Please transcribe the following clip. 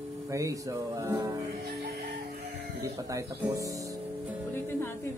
Okay, so hindi pa tayo tapos. Ulitin natin.